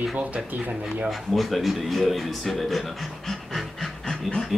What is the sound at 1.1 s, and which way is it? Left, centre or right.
Speech, centre.